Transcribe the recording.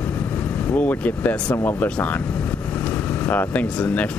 We'll look at that some other time. I think it's the next